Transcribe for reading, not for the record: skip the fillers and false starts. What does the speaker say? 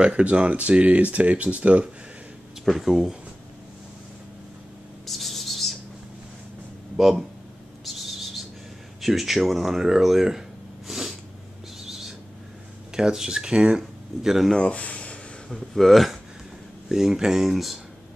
Records on it, CDs, tapes and stuff. It's pretty cool. Bub. She was chewing on it earlier. Cats just can't get enough of being pains.